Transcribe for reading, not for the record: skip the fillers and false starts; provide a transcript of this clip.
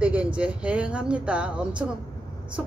되게 이제 해행합니다. 엄청.